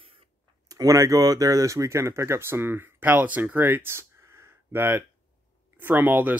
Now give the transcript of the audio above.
When I go out there this weekend to pick up some pallets and crates that from all this